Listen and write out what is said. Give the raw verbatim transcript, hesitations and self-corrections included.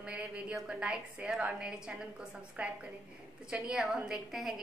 मेरे वीडियो को like, share और मेरे चैनल को सब्सक्राइब करें। तो चलिए अब हम देखते हैं।